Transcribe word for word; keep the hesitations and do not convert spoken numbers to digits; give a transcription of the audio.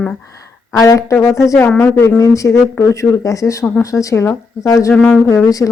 না। আর একটা কথা যে আমার প্রেগনেন্সিতে প্রচুর গ্যাসের সমস্যা ছিল, তার জন্য আমি ভেবেছিলাম।